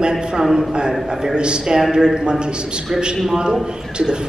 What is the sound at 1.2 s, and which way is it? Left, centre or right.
A man's voice, right.